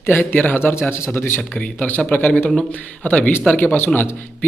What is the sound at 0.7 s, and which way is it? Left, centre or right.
Speech, left.